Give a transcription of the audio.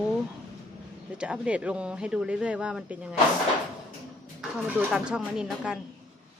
เดี๋ยวจะอัปเดตลงให้ดูเรื่อยๆว่ามันเป็นยังไง เข้ามาดูตามช่องมะนินแล้วกัน